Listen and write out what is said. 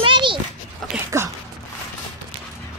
Ready. Okay, go.